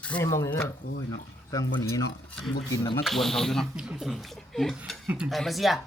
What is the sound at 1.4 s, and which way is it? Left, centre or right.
Speech, left.